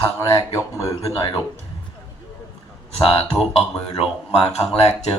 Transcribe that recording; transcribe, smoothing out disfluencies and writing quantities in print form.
ครั้งแรกยกมือขึ้นหน่อยลูก สาธุเอามือลงมาครั้งแรกเจอ